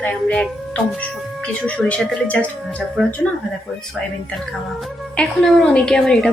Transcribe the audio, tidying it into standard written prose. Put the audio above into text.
তাই আমরা একদম সব কিছু সরিষা তেলে জাস্ট ভাজা করার জন্য আলাদা করে সয়াবিন তেল খাওয়া হয়। এখন আবার অনেকে আবার এটা